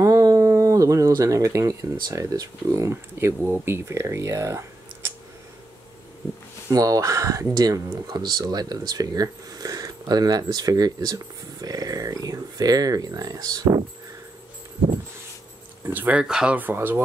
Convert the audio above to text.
All the windows and everything inside this room, it will be very, well, dim when it comes to the light of this figure. Other than that, this figure is very, very nice. It's very colorful as well.